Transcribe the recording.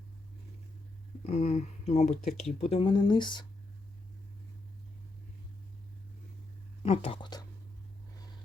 Мабуть, такий буде у мене низ. Отак от.